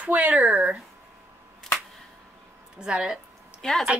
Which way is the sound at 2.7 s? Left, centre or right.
Centre.